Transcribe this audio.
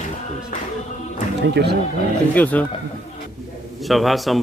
কৰিছোঁ। Thank you, sir. Thank you, sir. সভা।